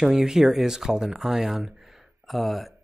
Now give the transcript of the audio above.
Showing you here is called an ion.